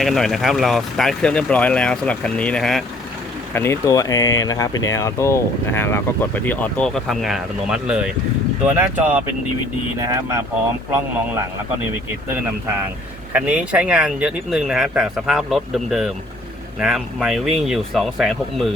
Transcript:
กันหน่อยนะครับ เราสตาร์ทเครื่องเรียบร้อยแล้วสำหรับคันนี้นะฮะ คันนี้ตัวแอร์นะครับเป็นแอร์ออโต้นะฮะเราก็กดไปที่ออโต้ก็ทำงานอัตโนมัติเลย ตัวหน้าจอเป็น DVD นะฮะมาพร้อมกล้องมองหลังแล้วก็ Navigator นำทาง คันนี้ใช้งานเยอะนิดนึงนะฮะแต่สภาพรถเดิมๆนะไมล์วิ่งอยู่